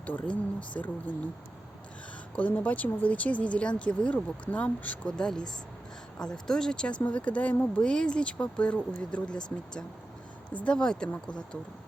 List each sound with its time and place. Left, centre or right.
0.0 s speech: centre
2.3 s speech: centre